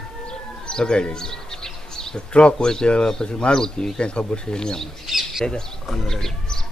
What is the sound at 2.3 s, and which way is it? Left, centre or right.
Speech, left.